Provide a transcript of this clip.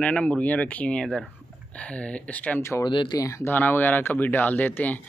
ना मुर्गियाँ रखी हुई हैं इधर, इस टाइम छोड़ देते हैं, दाना वगैरह कभी डाल देते हैं।